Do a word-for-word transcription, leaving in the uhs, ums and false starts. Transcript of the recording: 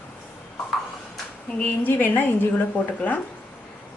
நீங்கள் இஞ்சி வேணால் இஞ்சி கூட போட்டுக்கலாம்.